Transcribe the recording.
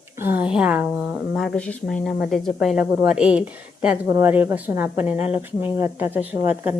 ह्या मार्गशीर्ष महिन्यामध्ये जे पहिला गुरुवार येईल त्याच गुरुवारीपासून आपण आहे ना लक्ष्मी व्रताचा सुरुवात करणार.